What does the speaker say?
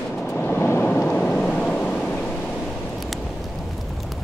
(no speech)